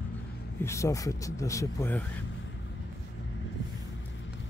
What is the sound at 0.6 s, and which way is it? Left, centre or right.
Speech, centre.